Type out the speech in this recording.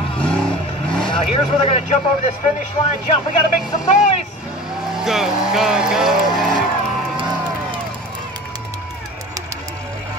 Now here's where they're going to jump over this finish line jump. We got to make some noise. Go, go, go.